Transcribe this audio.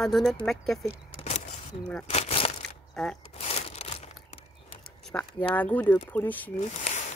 Un donut McCafé. Donc, voilà. Je sais pas, il y a un goût de produit chimique.